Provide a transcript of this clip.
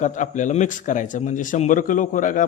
आपल्याला मिक्स करायचं. म्हणजे 100 किलो खुराक.